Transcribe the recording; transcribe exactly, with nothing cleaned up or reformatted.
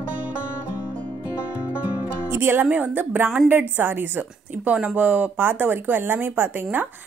இது எல்லாமே வந்து பிராண்டட் சாரீஸு. இப்போ நம்ம பார்த்த வரைக்கும் எல்லாமே பார்த்தீங்கன்னா.